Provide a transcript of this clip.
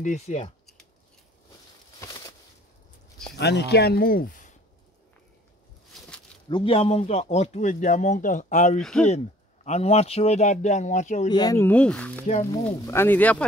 This here. And he can't move. Look the amount of earthquake, the amount of hurricane. And watch where that there and watch how he can't move. Can't move. And he there.